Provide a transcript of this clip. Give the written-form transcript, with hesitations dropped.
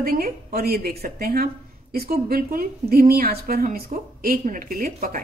देंगे और ये देख सकते हैं आप, इसको बिल्कुल धीमी आंच पर हम इसको 1 मिनट के लिए पकाएं।